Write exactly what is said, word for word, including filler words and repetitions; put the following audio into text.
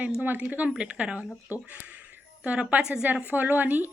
Time तुम्हाला तिथं complete करावा लागतो. तर पाच हजार फॉलो आणि.